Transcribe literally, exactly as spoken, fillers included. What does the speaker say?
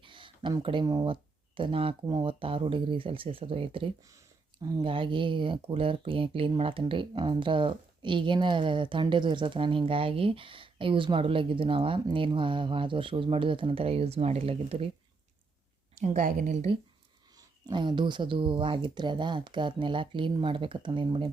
ನಮ್ಮ ಕಡೆ ಮೂವತ್ತು ನಾಲ್ಕು ಮೂವತ್ತಾರು ಡಿಗ್ರಿ ಸೆಲ್ಸಿಯಸ್ ಅದು ಐತ್ರಿ. ಹಾಗಾಗಿ ಕೂಲರ್ ಕ್ಲೀನ್ ಮಾಡತ್ತೀನಿ ರೀ. ಅಂದ್ರೆ ಈಗೇನು ಥಂಡಿದು ಇರ್ತೈತೆ ನಾನು, ಹೀಗಾಗಿ ಯೂಸ್ ಮಾಡಲಾಗಿದ್ದು ನಾವು. ಏನು ಹೋದ ವರ್ಷ ಯೂಸ್ ಮಾಡಿದ್ದು ನಂತರ ಯೂಸ್ ಮಾಡಿಲ್ಲಾಗಿದ್ದು ರೀ. ಹಂಗಾಗೇನಿಲ್ಲ ರೀ, ದೂಸದು ಆಗಿತ್ತು ರೀ ಅದು. ಅದಕ್ಕೆ ಅದನ್ನೆಲ್ಲ ಕ್ಲೀನ್ ಮಾಡ್ಬೇಕಂತಂದು ಏನು ಮಾಡೀನಿ.